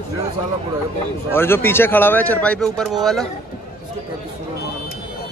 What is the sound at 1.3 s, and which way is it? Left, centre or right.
Speech, centre.